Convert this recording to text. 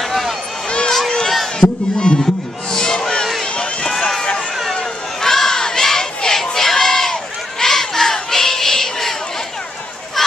4th and 1 for the Comets.